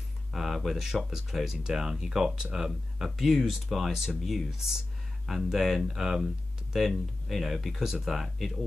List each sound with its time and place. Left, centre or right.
0.3 s speech: centre
3.2 s speech: centre